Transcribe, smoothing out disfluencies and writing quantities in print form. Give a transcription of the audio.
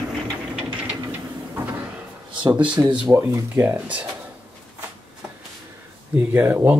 So this is what you get. You get 1,